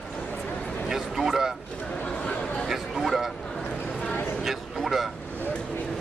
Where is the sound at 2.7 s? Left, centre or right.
Centre.